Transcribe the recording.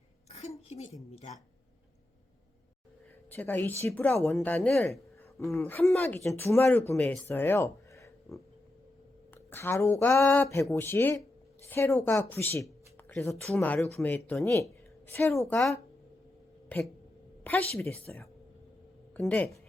큰 힘이 됩니다. 제가 이 지브라 원단을 한 마기 좀 두 마를 구매했어요. 가로가 150, 세로가 90. 그래서 두 마를 구매했더니 세로가 180이 됐어요. 근데